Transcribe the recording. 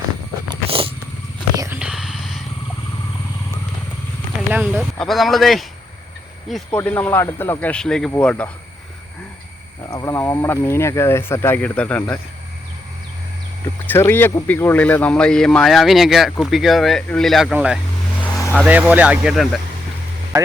എല്ലാം ഉണ്ട്. അപ്പോൾ നമ്മളിതേ ഈ സ്പോട്ടിൽ നമ്മൾ അടുത്ത ലൊക്കേഷനിലേക്ക് പോവാം കേട്ടോ. അവിടെ നമ്മുടെ മീനെയൊക്കെ സെറ്റാക്കി എടുത്തിട്ടുണ്ട്. ഒരു ചെറിയ കുപ്പിക്കുള്ളിൽ നമ്മൾ ഈ മായാവിനെയൊക്കെ കുപ്പിക്ക് ഉള്ളിലാക്കണല്ലേ, അതേപോലെ ആക്കിയിട്ടുണ്ട്.